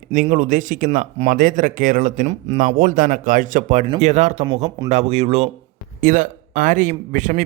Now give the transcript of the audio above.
നിങ്ങൾ ഉദ്ദേശിക്കുന്ന മതേതര കേരളത്തിനും നവോത്ഥാന കാഴ്ചപ്പാടിനും യഥാർത്ഥ മുഖം ഉണ്ടാവുകയുള്ളൂ. ഇത് ആരെയും.